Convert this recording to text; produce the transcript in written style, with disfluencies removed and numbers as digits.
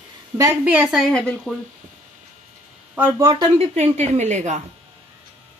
Back भी ऐसा ही है बिल्कुल, और बॉटम भी प्रिंटेड मिलेगा।